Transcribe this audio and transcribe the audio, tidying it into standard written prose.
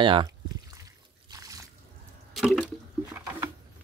Nhà.